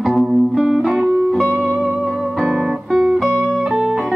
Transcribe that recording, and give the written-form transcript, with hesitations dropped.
(no speech)